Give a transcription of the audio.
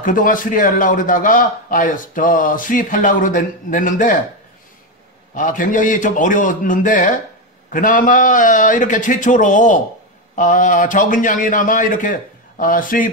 그동안 수리하려고 그러다가 수입하려고 냈는데 굉장히 좀 어려웠는데 그나마 이렇게 최초로 적은 양이나마 이렇게 수입.